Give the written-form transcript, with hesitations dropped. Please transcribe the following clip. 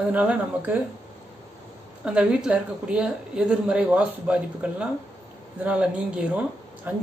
அதனால் நமக்கு அந்த வீட்டில் இருக்கக்கூடிய எதிர்மறை வாஸ்து பாதிப்புகள்லாம் இதனால் நீங்கிரும்.